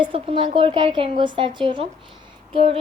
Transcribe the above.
Topundan korkarken gösteriyorum. Gördüğünüz